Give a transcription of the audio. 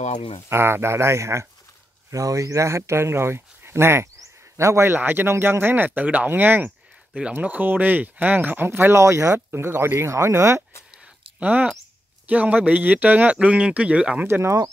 Ong nè. À, đây hả? Rồi, ra hết trơn rồi. Nè, nó quay lại cho nông dân thấy nè, tự động nha. Tự động nó khô đi ha, không phải lo gì hết, đừng có gọi điện hỏi nữa. Đó, chứ không phải bị gì hết trơn á, đương nhiên cứ giữ ẩm cho nó.